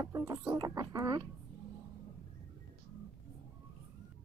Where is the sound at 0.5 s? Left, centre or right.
Centre.